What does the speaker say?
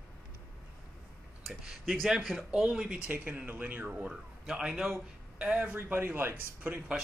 Okay. The exam can only be taken in a linear order. Now, I know everybody likes putting questions